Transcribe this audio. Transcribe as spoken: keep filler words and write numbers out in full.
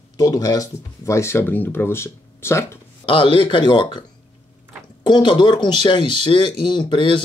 Todo o resto vai se abrindo para você, certo? Ale Carioca. Contador com C R C e empresa.